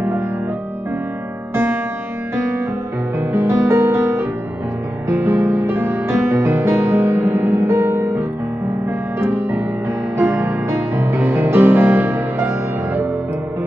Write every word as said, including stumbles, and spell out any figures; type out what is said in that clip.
(no speech)